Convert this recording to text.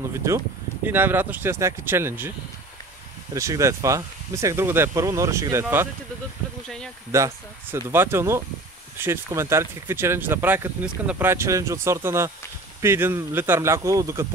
Видео и най-вероятно ще е с някакви челенджи. Реших да е това. Мислех друго да е първо, но реших да е това. Може да ти дадат предложения какви Да. са. Следователно, пишете в коментарите какви челенджи да правя, като не искам да правя челенджи от сорта на пи 1 литър мляко, докато